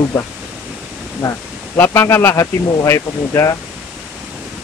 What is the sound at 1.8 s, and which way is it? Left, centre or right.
Speech, left.